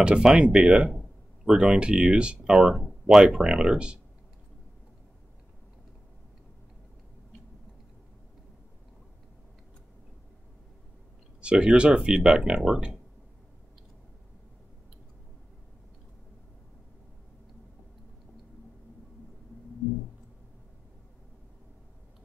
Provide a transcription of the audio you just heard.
Now to find beta, we're going to use our y parameters. So here's our feedback network.